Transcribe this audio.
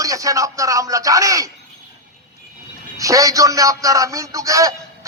করিয়েছেন আপনারা, আমরা জানি। সেই জন্য আপনারা মিন্টুকে।